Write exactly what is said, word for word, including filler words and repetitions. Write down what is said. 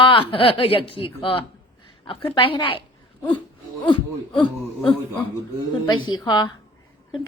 อย่าขี่คอ เอาขึ้นไปให้ได้ โอ้ยโอ้ยโอ้ยจอมยุทธเอ้ย ขึ้นไปขี่คอ ขึ้น